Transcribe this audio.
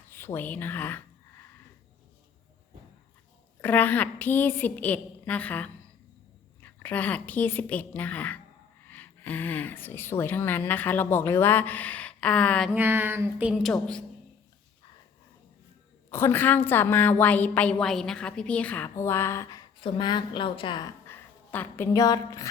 สวยนะคะ รหัสที่ 11 นะคะ รหัสที่ 11 นะคะ สวยๆ ทั้งนั้นนะคะ เราบอกเลยว่า งานตีนจก ค่อนข้างจะมาไวไปไวนะคะ พี่ๆค่ะ เพราะว่าส่วนมากเราจะ ตัดเป็นยอด